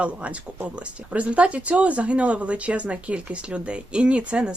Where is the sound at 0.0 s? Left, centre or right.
Right.